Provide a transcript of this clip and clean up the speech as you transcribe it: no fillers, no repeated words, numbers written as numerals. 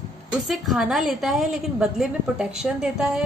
उससे खाना लेता है लेकिन बदले में प्रोटेक्शन देता है।